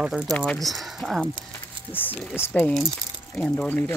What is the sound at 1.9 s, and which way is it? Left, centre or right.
Speech, left.